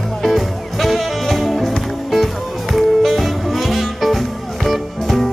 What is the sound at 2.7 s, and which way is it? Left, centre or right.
Music, centre.